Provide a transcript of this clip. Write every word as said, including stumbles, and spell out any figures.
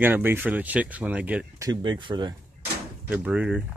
Gonna be for the chicks when they get too big for the, their brooder.